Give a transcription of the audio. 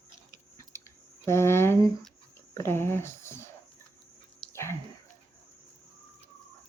Then, press. Yan.